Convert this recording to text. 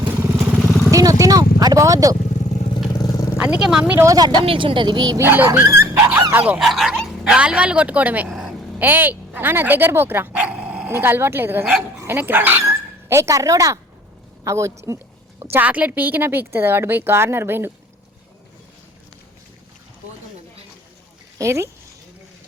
తిను తిను, అటు పోవద్దు. అందుకే మమ్మీ రోజు అడ్డం నిల్చుంటుంది. వీళ్ళు అగో వాళ్ళు వాళ్ళు కొట్టుకోవడమే. ఏయ్ నాన్న దగ్గర పోకురా, నీకు అలవాట్లేదు కదా, వెనక్కి రా. ఏ కర్రోడా, అగో చాక్లెట్ పీకినా పీకుతుంది. వాడు పోయి కార్నర్ పోయిండు. ఏది?